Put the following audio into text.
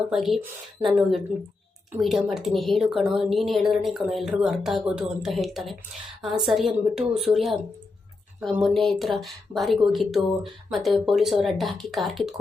ಆಗಿ ನಾನು ವೀಡಿಯೋ ಮಾಡ್ತೀನಿ, ಹೇಳು ಕಣೋ, ನೀನು ಹೇಳಿದ್ರೇ ಕಣೋ ಎಲ್ರಿಗೂ ಅರ್ಥ ಆಗೋದು ಅಂತ ಹೇಳ್ತಾನೆ. ಸರಿ ಅಂದ್ಬಿಟ್ಟು ಸೂರ್ಯ ಮೊನ್ನೆ ಈ ಥರ ಬಾರಿಗೆ ಹೋಗಿದ್ದು ಮತ್ತು ಪೊಲೀಸವ್ರು ಅಡ್ಡ ಹಾಕಿ ಕಾರ್ ಕಿತ್ಕೊಂಡು.